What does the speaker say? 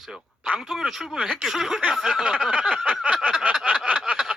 방통위로 출근을 했겠죠. 출근했어.